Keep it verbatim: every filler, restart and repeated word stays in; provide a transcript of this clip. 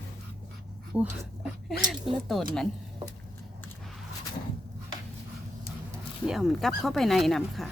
โอ้ เลือดโตนมัน เดี๋ยวมันกลับเข้าไปในน้ำค่ะ